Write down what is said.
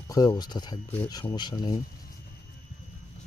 অবস্থা থাকবে, সমস্যা নেই।